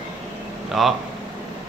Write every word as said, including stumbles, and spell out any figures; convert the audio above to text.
Đó.